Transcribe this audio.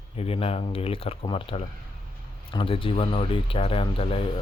ನಿಧಿನ ಹಂಗೆ ಹೇಳಿ ಕರ್ಕೊಂಬರ್ತಾಳೆ. ಅದೇ ಜೀವ ನೋಡಿ ಕ್ಯಾರೆ ಅಂದಲೆ.